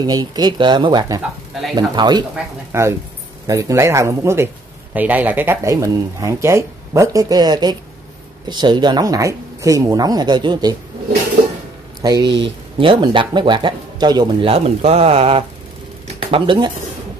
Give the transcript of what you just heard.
Ngay cái máy quạt nè, mình thổi, rồi lấy thau mình múc nước đi. Thì đây là cái cách để mình hạn chế bớt cái sự nóng nảy khi mùa nóng nha cô chú anh chị. Thì nhớ mình đặt máy quạt á, cho dù mình lỡ mình có bấm đứng á.